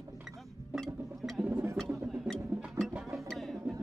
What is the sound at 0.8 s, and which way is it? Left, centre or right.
Music, centre.